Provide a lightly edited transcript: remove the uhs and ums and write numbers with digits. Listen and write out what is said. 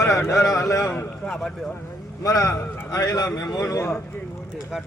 મારા ડર આલમ, મારા આયેલા મહેમાનો.